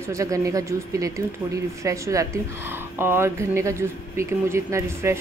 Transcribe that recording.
सोचा गन्ने का जूस पी लेती हूँ, थोड़ी रिफ़्रेश हो जाती हूँ। और गन्ने का जूस पी के मुझे इतना रिफ़्रेश।